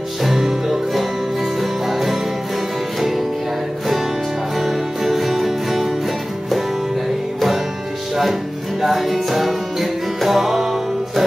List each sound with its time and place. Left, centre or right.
0.2 s music: centre
4.6 s music: centre
8.8 s music: centre